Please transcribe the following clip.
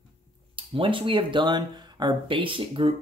Once we have done our basic group